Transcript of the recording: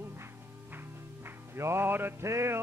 You ought to tell.